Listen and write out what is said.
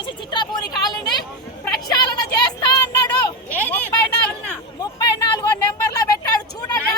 Chitrapuri colony ప్రక్షాళన చేస్తా అన్నాడు. 34 నెంబర్లో పెట్టాడు చూడండి.